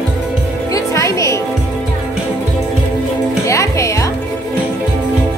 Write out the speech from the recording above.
Good timing. Yeah, Kaya.